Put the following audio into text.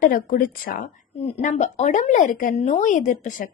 குடிச்சா நம்ம உடம்புல இருக்க நோய் எதிர்ப்பு சக்தி.